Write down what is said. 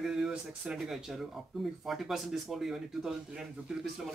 Viewers excellent గా ఇచ్చారు. Up to మీకు 40% డిస్కౌంట్. ఇవన్నీ 2350 రూపీస్ లో.